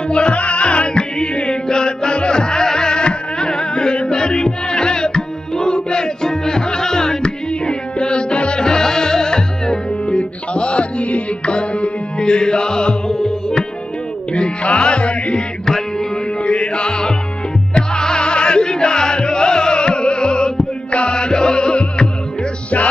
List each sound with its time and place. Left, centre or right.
0.1 s music: left
0.4 s music: left
6.2 s music: left
7.6 s music: left
8.6 s music: left
10.0 s music: left
11.4 s music: left
12.2 s music: left
14.3 s music: left
15.6 s music: centre
16.4 s music: left